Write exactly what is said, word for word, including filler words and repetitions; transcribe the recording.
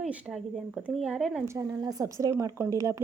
ಇಷ್ಟ ಆಗಿದೆ ಅನ್ಕೋತೀನಿ. ಯಾರೇ ನನ್ನ ಚಾನಲ್ನ ಸಬ್ಸ್ಕ್ರೈಬ್ ಮಾಡ್ಕೊಂಡಿಲ್ಲ.